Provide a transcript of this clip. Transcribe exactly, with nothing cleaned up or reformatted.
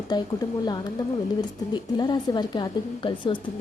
కుటుంబంలో ఆనందము వెల్లివిరుస్తుంది. తులారాశి వారికి ఆర్థికంగా కలిసి వస్తుంది.